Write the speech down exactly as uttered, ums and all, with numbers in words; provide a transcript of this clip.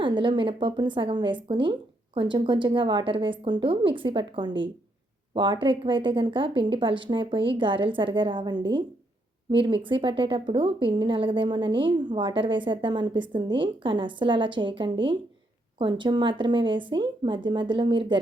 అందులో మినప్పప్పును సగం వేసుకుని కొంచెం కొంచెంగా వాటర్ వేసుకుంటూ మిక్సీ పట్టుకోండి. వాటర్ ఎక్కువైతే కనుక పిండి పలుచనైపోయి గారెలు సరిగా రావండి. మీరు మిక్సీ పట్టేటప్పుడు పిండి నలగదేమోనని వాటర్ వేసేద్దాం అనిపిస్తుంది, కానీ అస్సలు అలా చేయకండి. కొంచెం మాత్రమే వేసి మధ్య మధ్యలో మీరు.